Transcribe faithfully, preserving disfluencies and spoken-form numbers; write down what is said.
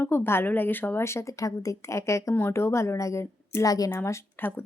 খুব ভালো লাগে সবার সাথে ঠাকুর দেখতে, একা একা মোটেও ভালো লাগে লাগে না আমার ঠাকুর।